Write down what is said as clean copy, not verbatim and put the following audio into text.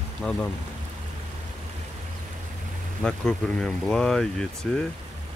Мынадан, мына көпірмен былай кетсе.